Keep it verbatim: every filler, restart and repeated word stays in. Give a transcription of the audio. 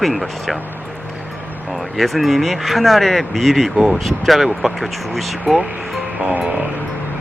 인 것이죠. 어, 예수님이 한 알의 밀이고 십자가에 못 박혀 죽으시고 어,